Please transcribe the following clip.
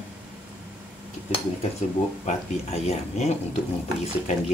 Kita gunakan serbuk pati ayam ya untuk memperisakan dia.